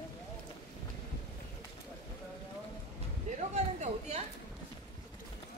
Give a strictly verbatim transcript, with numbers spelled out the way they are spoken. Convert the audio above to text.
내려가는데 어디야?